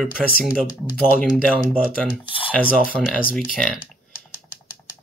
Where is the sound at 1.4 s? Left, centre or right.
Centre.